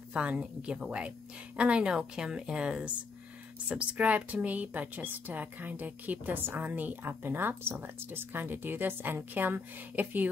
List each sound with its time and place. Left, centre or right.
0.1 s a woman's voice: centre